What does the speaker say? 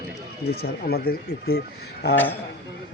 জি sir, আমাদের একটি।